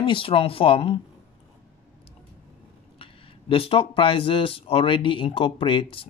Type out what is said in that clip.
Semistrong form, the stock prices already incorporates